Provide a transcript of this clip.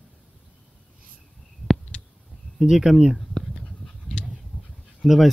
Иди ко мне. Давай.